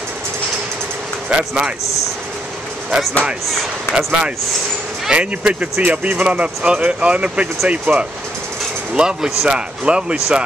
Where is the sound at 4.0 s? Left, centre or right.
Centre.